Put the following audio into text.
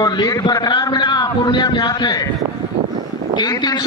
Lead बरकरार मिला पूर्णिया बिहार से 3-3।